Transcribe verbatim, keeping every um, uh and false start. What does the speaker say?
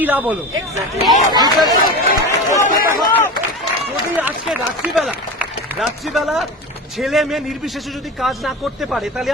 লাভ হলো? যদি আজকে রাত্রিবেলা রাত্রিবেলা ছেলে মেয়ে নির্বিশেষে যদি কাজ না করতে পারে, তাহলে।